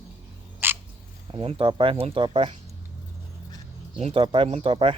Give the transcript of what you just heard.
หมุนต่อไปหมุนต่อไป หมุนต่อไปหมุนต่อไป